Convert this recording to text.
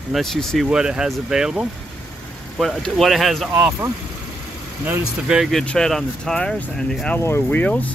And let you see what it has available, what it has to offer. Notice the very good tread on the tires and the alloy wheels.